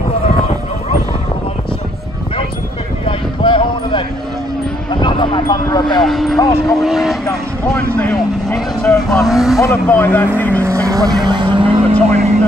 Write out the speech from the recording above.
On her own, or over her, I would say. Milton 58, Claire Horner then. Another lap under her belt. Past Coventry she comes, climbs the hill into turn one, followed by that Demon 220 Lisa Cooper, Tiny.